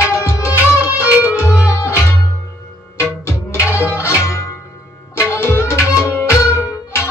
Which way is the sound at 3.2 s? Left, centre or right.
Left.